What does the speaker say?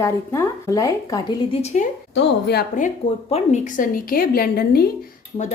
આ રીતના મલાઈ કાઢી લીધી છે. તો હવે આપણે કોઈ પણ મિક્સરની કે બ્લેન્ડરની મદદ.